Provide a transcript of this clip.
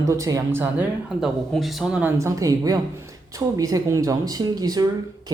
반도체 양산을 한다고 공식 선언한 상태이고요. 초미세 공정 신기술.